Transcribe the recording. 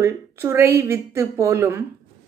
சுரை with போலும்.